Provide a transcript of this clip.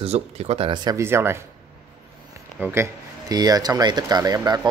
Sử dụng thì có thể là xem video này. Ok, thì trong này tất cả là em đã có.